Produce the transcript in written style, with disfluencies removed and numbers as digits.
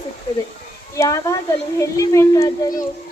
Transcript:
ಯಾವಾಗಲೂ ಎಲ್ಲಿ ಬೇಕಾದರೂ.